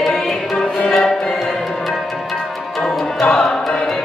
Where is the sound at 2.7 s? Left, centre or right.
Centre.